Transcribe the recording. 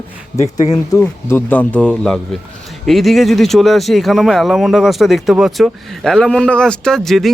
দেখতে কিন্তু দুর্দান্ত লাগবে। এইদিকে যদি চলে আসি, এখানে আমার অ্যালামন্ডা গাছটা দেখতে পাচ্ছ। অ্যালামন্ডা গাছটা যেদিন